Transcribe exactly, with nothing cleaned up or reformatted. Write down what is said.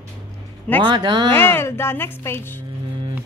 Next, What, ah? Well, the next page. Mm.